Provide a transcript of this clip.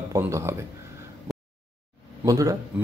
বন্ধ হবে। বন্ধুরা,